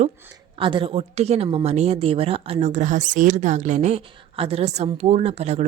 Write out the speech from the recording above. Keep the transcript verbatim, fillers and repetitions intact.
ಅದರ ಒಟ್ಟಿಗೆ ನಮ್ಮ ಮನೆಯ ದೇವರ ಅನುಗ್ರಹ ಸೇರಿದಾಗಲೇ ಅದರ ಸಂಪೂರ್ಣ ಫಲಗಳು.